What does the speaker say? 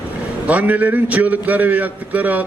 Annelerin çığlıkları ve yaktıkları.